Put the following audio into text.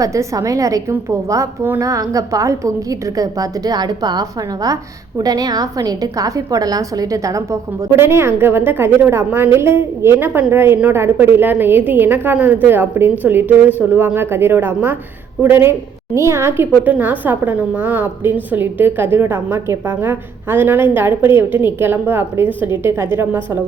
பார்த்து சமையல் அறைக்கும் போவா. போனால் அங்கே பால் பொங்கிட்டு இருக்கிறத பார்த்துட்டு அடுப்பை ஆஃப் பண்ணவா. உடனே ஆஃப் பண்ணிட்டு காஃபி போடலாம்னு சொல்லிட்டு தடம் போகும்போது உடனே அங்கே வந்த கதிரோட அம்மா, நில்லு, என்ன பண்ணுற என்னோட அடுப்படியில், நான் எது எனக்கானது அப்படின்னு சொல்லிட்டு சொல்லுவாங்க கதிரோட அம்மா. உடனே நீ ஆக்கி போட்டு நான் சாப்பிடணுமா அப்படின்னு சொல்லிட்டு கதிரோட அம்மா கேட்பாங்க. அதனால் இந்த அடுப்படியை விட்டு நீ கிளம்பு அப்படின்னு சொல்லிட்டு கதிரம்மா சொல்லவும்.